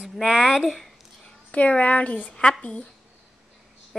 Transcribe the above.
Mad. Turn around, he's happy.